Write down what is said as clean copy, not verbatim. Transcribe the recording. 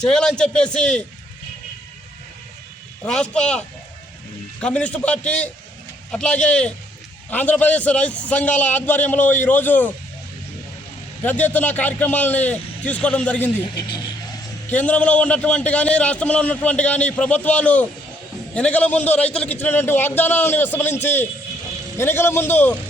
చేయాలని చెప్పేసి రాష్ట్ర కమ్యూనిస్టు పార్టీ అట్లాగే ఆంధ్రప్రదేశ్ రైతు సంఘాల ఆధ్వర్యంలో ఈరోజు పెద్ద ఎత్తున కార్యక్రమాలని తీసుకోవడం జరిగింది. కేంద్రంలో ఉన్నటువంటి కానీ రాష్ట్రంలో ఉన్నటువంటి కానీ ప్రభుత్వాలు ఎన్నికల ముందు రైతులకు ఇచ్చినటువంటి వాగ్దానాలను విస్మరించి ఎన్నికల ముందు.